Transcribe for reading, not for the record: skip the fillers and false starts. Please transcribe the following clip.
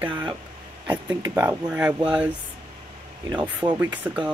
Up, I think about where I was, 4 weeks ago.